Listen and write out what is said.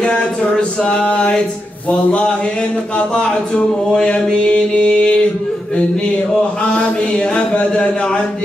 To recite, والله إن قطعتم يميني إني أحامي أبدا عن.